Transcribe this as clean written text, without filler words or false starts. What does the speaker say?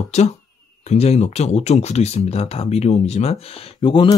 높죠? 굉장히 높죠? 5.9도 있습니다. 다 미리옴이지만 요거는.